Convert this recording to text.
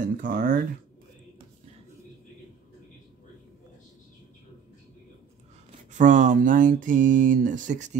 Card from 1960.